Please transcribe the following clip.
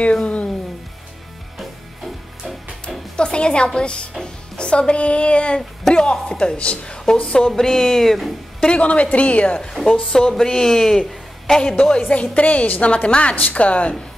Tô sem exemplos. Sobre briófitas, ou sobre trigonometria, ou sobre R2, R3 na matemática.